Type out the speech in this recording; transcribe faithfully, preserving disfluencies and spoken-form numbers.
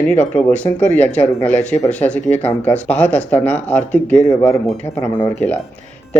यांनी डॉक्टर वळसंगकर यांच्या रुग्णालयाचे प्रशासकीय कामकाज पाहत असताना आर्थिक गैरव्यवहार मोठ्या प्रमाणावर केला.